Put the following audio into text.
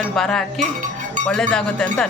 ಭಾರ ಹಾಕಿ ಒಳ್ಳೇದಾಗುತ್ತೆ ಅಂತ.